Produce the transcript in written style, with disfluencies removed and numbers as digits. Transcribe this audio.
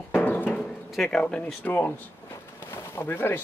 Take out any stones. I'll be very